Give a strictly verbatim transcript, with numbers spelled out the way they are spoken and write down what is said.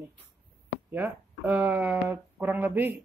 Ya, eh, kurang lebih.